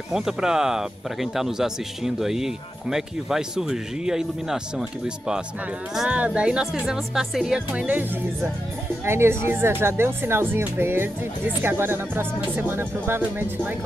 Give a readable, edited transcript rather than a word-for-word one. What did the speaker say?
Conta para quem está nos assistindo aí, como é que vai surgir a iluminação aqui do espaço, Maria Alice? Ah, daí nós fizemos parceria com a Energisa. A Energisa já deu um sinalzinho verde, disse que agora na próxima semana provavelmente vai